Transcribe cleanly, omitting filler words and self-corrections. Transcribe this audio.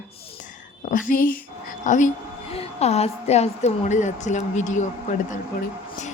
মানে আমি হাসতে হাসতে মরে যাচ্ছিলাম ভিডিও অফ করে তারপরে।